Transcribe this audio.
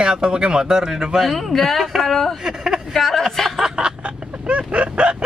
Apa pakai motor di depan? Enggak, kalau.